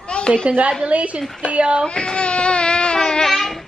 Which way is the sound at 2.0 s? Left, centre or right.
Left.